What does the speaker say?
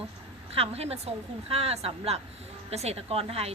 ทำให้มันทรงคุณค่าสำหรับเกษตรกรไทย